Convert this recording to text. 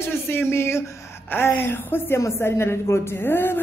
You see me, go sia mosadi na le dikoloto.